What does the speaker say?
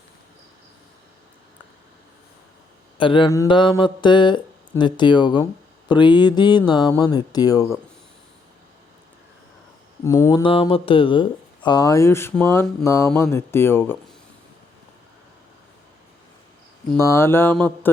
രണ്ടാമത്തെ നിത്യയോഗം പ്രീതി നാമ നിത്യയോഗം. മൂന്നാമത്തേത് ആയുഷ്മാൻ നാമ നിത്യയോഗം. നാലാമത്തെ.